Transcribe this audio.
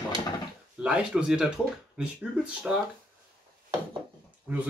Leicht dosierter Druck, nicht übelst stark, nur so.